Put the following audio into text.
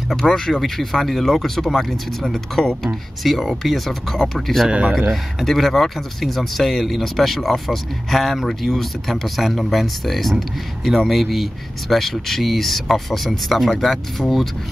A brochure which we find in the local supermarket in Switzerland at Coop, COOP, a sort of a cooperative supermarket, and they would have all kinds of things on sale, you know, special offers, ham reduced at 10% on Wednesdays, and, you know, maybe special cheese offers and stuff like that, food.